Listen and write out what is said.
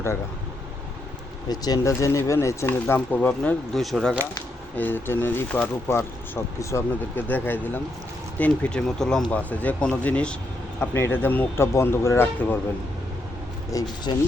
টাকা। এই চেনটা যে নেবেন, এই চেনের দাম পড়বে আপনার 200 টাকা। এই চেনের ইপার উপার সব কিছু আপনাদেরকে দেখাই দিলাম। 3 ফিটের মতো লম্বা আছে। যে কোনো জিনিস আপনি এটাতে মুখটা বন্ধ করে রাখতে পারবেন। এই চেন।